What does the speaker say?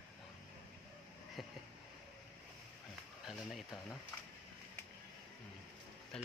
Lalo na ito, no?